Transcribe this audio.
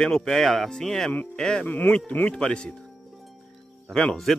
Zenopéia assim é muito, muito parecido. Tá vendo?